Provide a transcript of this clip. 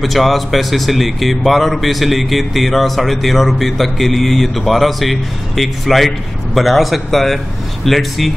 50 पैसे से लेके 12 रुपये से लेके 13, 13.5 रुपये तक के लिए ये दोबारा से एक फ़्लाइट बना सकता है। Let's see.